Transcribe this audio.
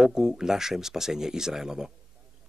Bogu našem spasenje Izraelovo.